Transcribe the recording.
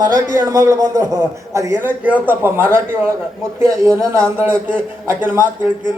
ಮರಾಠಿ ಹೆಣ್ಮಗಳು ಬಂದು ಅದು ಏನೋ ಕೇಳ್ತಪ್ಪ ಮರಾಠಿ ಒಳಗೆ, ಮುತ್ತೆ ಏನೇನ ಅಂದಳಕಿ, ಆಕಿನ ಮಾತು ತಿಳ್ತಿಲ್ಲ.